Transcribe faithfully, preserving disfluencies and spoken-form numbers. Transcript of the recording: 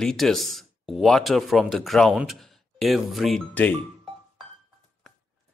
Liters water from the ground every day.